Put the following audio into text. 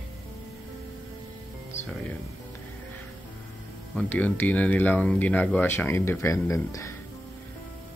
So, yun. Unti-unti na nilang ginagawa siyang independent.